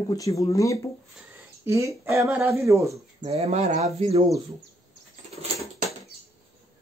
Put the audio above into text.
Um cultivo limpo e é maravilhoso, né? É maravilhoso.